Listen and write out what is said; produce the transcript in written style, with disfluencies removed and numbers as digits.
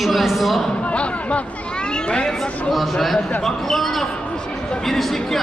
Бросок. Продолжаем. Бакланов, Березикян.